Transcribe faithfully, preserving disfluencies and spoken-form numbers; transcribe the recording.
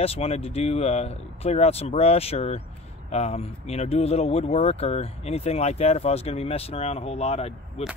Wanted to do uh, clear out some brush or um, you know, do a little woodwork or anything like that. If I was gonna be messing around a whole lot, I'd whip